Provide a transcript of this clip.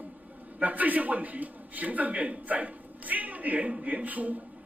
那这些问题，行政院在今年年初。